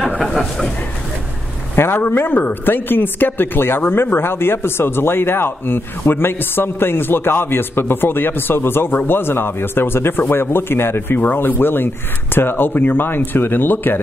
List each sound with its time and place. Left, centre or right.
0.2 s speech: centre
1.8 s speech: left